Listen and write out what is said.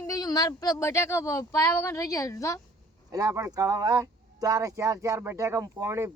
બીજું મારે પેલા બટાકા પાયા વગર રહી ગયા તો. એટલે પણ કળવા તારે ચાર ચાર બટાકા પાણી.